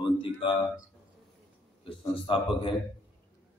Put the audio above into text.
अवंतिका के संस्थापक हैं।